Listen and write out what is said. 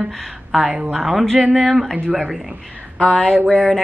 I lounge in them, I do everything. I wear an